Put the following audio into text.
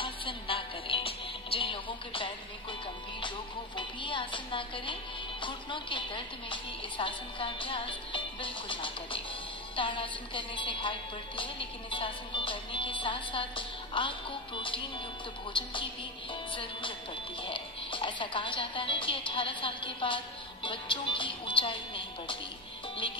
आसन ना करें। जिन लोगों के पैर में कोई गंभीर रोग हो वो भी ये आसन ना करें। घुटनों के दर्द में भी इस आसन का अभ्यास बिल्कुल ना करें। ताड़ासन करने से हाइट बढ़ती है, लेकिन इस आसन को करने के साथ साथ आपको प्रोटीन युक्त भोजन की भी जरूरत पड़ती है। ऐसा कहा जाता है कि 18 साल के बाद बच्चों की ऊंचाई नहीं बढ़ती, लेकिन।